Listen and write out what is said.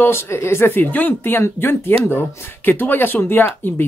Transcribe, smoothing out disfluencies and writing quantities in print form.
Es decir, yo entiendo que tú vayas un día invitado.